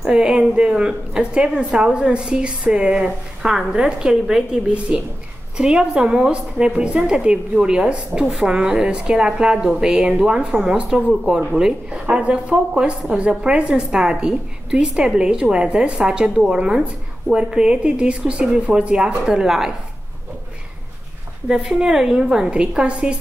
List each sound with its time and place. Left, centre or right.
0.0 s a woman's voice: centre
21.5 s a woman's voice: centre